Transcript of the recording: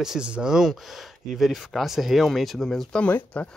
Precisão e verificar se é realmente do mesmo tamanho, tá?